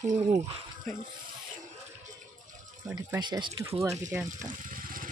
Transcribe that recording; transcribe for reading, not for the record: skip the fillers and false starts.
ಹೂವು ಫ್ರೆಂಡ್ಸ್, ನೋಡಿ ಫ್ರೆಂಡ್ಸ್, ಎಷ್ಟು ಹೂವಾಗಿದೆ ಅಂತ.